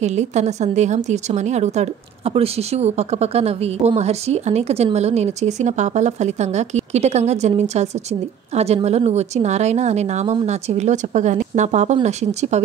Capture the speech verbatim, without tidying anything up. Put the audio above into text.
వెళ్ళి తన సందేహం తీర్చమని అడుగుతాడు. అప్పుడు శిశువు పక్కపక్క నవ్వి, ఓ మహర్షి, అనేక జన్మలో నేను చేసిన పాపాల ఫలితంగా కీటకంగా జన్మించాల్సి వచ్చింది. ఆ జన్మలో నువ్వు వచ్చి నారాయణ అనే నామం నా చెవిలో చెప్పగానే నా పాపం నశించి పవి